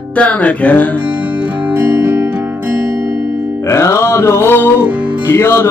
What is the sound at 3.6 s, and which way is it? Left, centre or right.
Music, left.